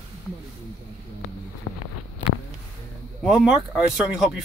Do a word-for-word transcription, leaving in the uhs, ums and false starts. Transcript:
Well, Mark, I certainly hope you